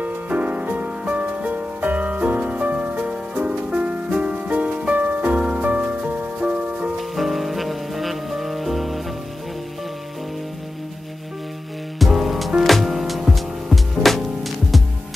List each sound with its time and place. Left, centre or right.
0.0 s music: right
7.0 s music: centre
12.0 s music: centre